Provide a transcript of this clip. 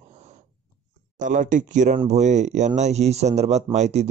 तलाठी किरण भोये यांना ही संदर्भात माहिती.